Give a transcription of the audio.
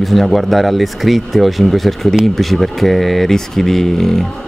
Bisogna guardare alle scritte o ai cinque cerchi olimpici perché rischi di